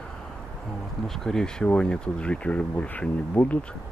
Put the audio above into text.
Вот, но, скорее всего, они тут жить уже больше не будут.